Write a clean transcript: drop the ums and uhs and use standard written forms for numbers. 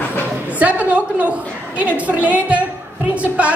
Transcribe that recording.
Ze hebben ook nog in het verleden prinsenpaar.